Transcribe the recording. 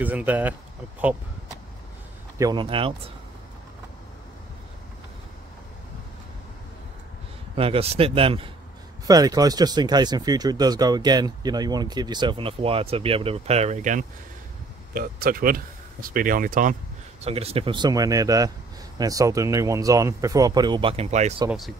In there and pop the old one out. And I'm going to snip them fairly close, just in case in future it does go again. You know, you want to give yourself enough wire to be able to repair it again. But touch wood, this will be the only time. So I'm going to snip them somewhere near there and then solder the new ones on. Before I put it all back in place, I'll obviously